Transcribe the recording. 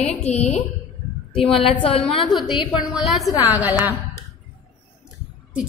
की ती मला चल म्हणत होती, पण मलाच राग आला.